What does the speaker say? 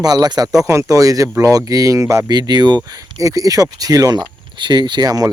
ভালো লাগছে। আর তখন তো এই যে ব্লগিং বা ভিডিও এসব ছিল না সেই আমলে।